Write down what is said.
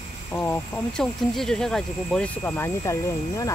엄청 분질을 해가지고 머릿수가 많이 달려있는.